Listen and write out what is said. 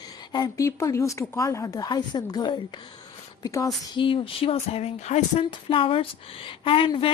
And people used to call her the hyacinth girl because she was having hyacinth flowers. And when